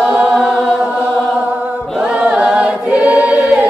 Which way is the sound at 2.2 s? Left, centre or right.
Centre.